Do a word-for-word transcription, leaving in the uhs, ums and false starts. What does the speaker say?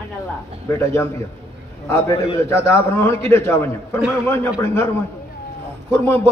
बेटा जम पिया। आप बेटे को चाहता आप फरमाया हुण किदे चा वञा? फरमाया वञ अपने घर वञ। फरमाया।